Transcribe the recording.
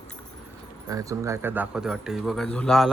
अजून काय काय दाखवते वाटते. हे बघा, झुला आला.